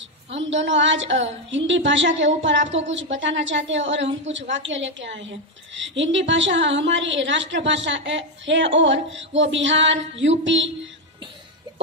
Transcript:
हम दोनों आज हिंदी भाषा के ऊपर आपको कुछ बताना चाहते हैं और हम कुछ वाक्य लेके आए हैं। हिंदी भाषा हमारी राष्ट्रभाषा है और वो बिहार, यूपी।